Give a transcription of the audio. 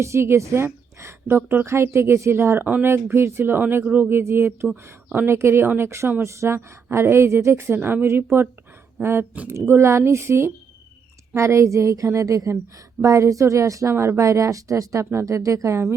বেশি গেছে, ডক্টর খাইতে গেছিল আর অনেক ভিড় ছিল, অনেক রোগী, যেহেতু অনেকেরই অনেক সমস্যা। আর এই যে দেখছেন আমি রিপোর্ট গুলা নিছি। আর এই যে এইখানে দেখেন বাইরে চলে আসলাম, আর বাইরে আসতে আসতে আপনাদের দেখাই আমি।